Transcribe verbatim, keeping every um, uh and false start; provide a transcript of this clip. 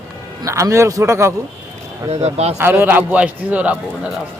না, আমি ওর ছোট কাকু, আর ওর আব্বু আসতেছে, ওর আব্বু ওনার আছে।